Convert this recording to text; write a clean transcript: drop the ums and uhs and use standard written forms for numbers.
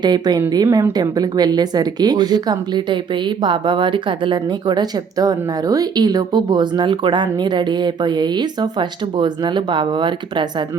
అయిపోయింది మేము టెంపుల్కి వెళ్ళేసరికి. పూజ కంప్లీట్ అయిపోయి బాబావారి కథలన్నీ కూడా చెప్తూ ఉన్నారు. ఈ లోపు భోజనాలు కూడా అన్నీ రెడీ అయిపోయాయి. సో ఫస్ట్ భోజనాలు బాబావారికి ప్రసాదం.